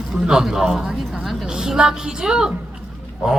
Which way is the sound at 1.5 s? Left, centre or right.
Centre.